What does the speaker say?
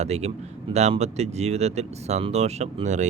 സാധിക്കും. ദാമ്പത്യ ജീവിതത്തിൽ സന്തോഷം നിറയും.